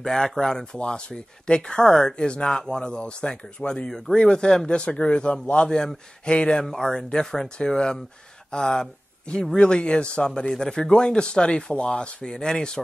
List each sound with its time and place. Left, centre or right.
0.0 s speech: centre
6.6 s speech: centre